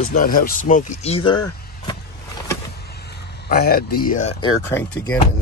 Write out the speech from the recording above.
Does not have smoke either. I had the air cranked again, and